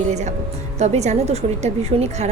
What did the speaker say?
মিলে যাব। তবে জানো তো শরীরটা ভীষণই খারাপ।